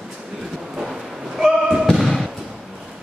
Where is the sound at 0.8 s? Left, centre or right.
Centre.